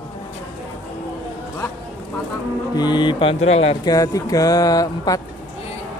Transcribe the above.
Dibanderol harga 34.